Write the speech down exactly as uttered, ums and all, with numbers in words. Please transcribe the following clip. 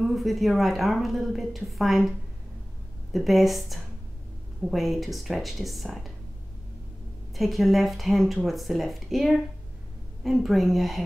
Move with your right arm a little bit to find the best way to stretch this side. Take your left hand towards the left ear and bring your head.